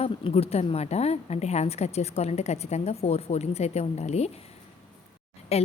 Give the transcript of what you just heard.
గుర్తు అనమాట. అంటే హ్యాండ్స్ కట్ చేసుకోవాలంటే ఖచ్చితంగా 4 ఫోల్డింగ్స్ అయితే ఉండాలి. ఎల్.